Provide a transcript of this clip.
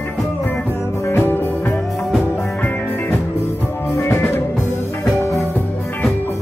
Oh, heaven.